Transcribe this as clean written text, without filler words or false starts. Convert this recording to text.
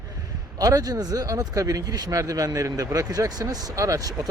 Aracınızı Anıtkabir'in giriş merdivenlerinde bırakacaksınız. Araç